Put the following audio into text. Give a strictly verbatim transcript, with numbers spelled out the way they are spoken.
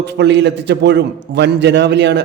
പള്ളിയിൽ എത്തിച്ചപ്പോഴും വൻ ജനാവലിയാണ്.